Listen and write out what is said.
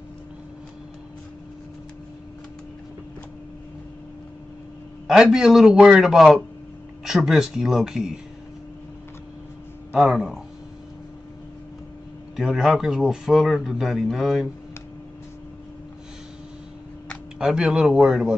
I'd be a little worried about Trubisky, low-key. I don't know. DeAndre Hopkins, Will Fuller, the 99. I'd be a little worried about